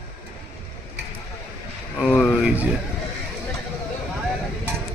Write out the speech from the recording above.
ওই যে।